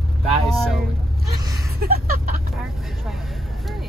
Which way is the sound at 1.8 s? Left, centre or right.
Right.